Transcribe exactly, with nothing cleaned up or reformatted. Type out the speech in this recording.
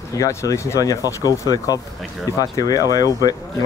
Congratulations on your first goal for the club. You've Thank you very much. had to wait a while, but you